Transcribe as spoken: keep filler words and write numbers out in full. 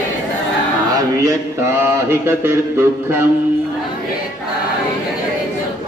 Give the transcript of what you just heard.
అవ్యక్తా హి గతిర్దుఃఖం.